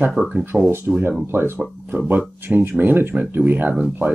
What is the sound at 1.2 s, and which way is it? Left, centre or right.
Speech, right.